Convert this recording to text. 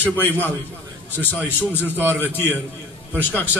Më i madh se sa i shumë zyrtarëve tjerë, për shkak se.